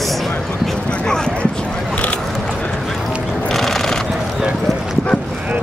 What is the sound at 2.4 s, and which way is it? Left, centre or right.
Clip-clop, centre.